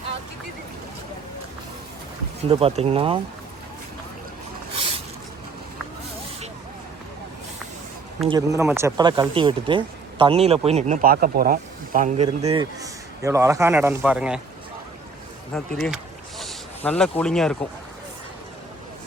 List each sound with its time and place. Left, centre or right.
2.5 s speech: centre
4.7 s a sound: centre
8.3 s speech: centre
15.5 s speech: centre